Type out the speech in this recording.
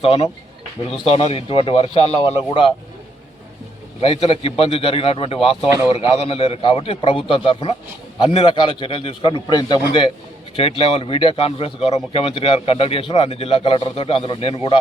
ఉన్నాం. మీరు చూస్తూ ఉన్నారు, ఇటువంటి వర్షాల వల్ల కూడా రైతులకు ఇబ్బంది జరిగినటువంటి వాస్తవాన్ని ఎవరు కాదనలేరు. కాబట్టి ప్రభుత్వం తరఫున అన్ని రకాల చర్యలు తీసుకొని ఇప్పుడే ఇంతకుముందే state level video conference గౌరవ ముఖ్యమంత్రి గారు కండక్ట్ చేసినారు అన్ని జిల్లా కలెక్టర్తో. అందులో నేను కూడా.